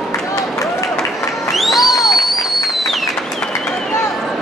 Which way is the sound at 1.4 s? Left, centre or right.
Centre.